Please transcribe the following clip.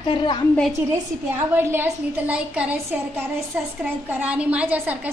तर आंब्याची रेसिपी आवडली असली तर लाईक करा, शेअर करा, सबस्क्राईब करा आणि माझ्यासारखा.